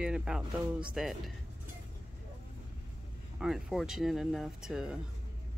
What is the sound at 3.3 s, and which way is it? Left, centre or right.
Speech, centre.